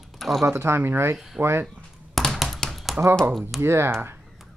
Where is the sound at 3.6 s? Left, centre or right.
Right.